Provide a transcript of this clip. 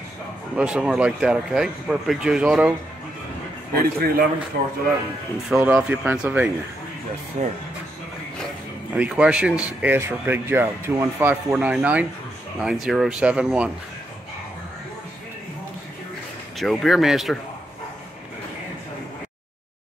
Most of them are like that, okay? We're at Big Joe's Auto. 8311 Torrsdale Avenue. In Philadelphia, Pennsylvania. Yes, sir. Any questions? Ask for Big Joe. 215-499-9071. Joe Beermaster.